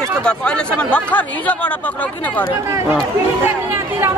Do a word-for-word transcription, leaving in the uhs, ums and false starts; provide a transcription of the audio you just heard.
यस्तो भएको अहिलेसम्म भर्खर हिजोबाट पक्राउ किन गर्यो?